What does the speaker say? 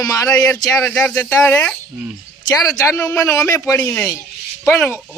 મારા યાર 4000 જતા રે. 4000 નું મને અમે પડી નહીં પણ.